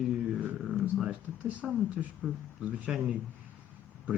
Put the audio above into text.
Знаєш, ти сам, ти ж звичайний.